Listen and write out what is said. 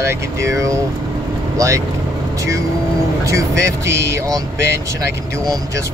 I can do like 250 on bench, and I can do them just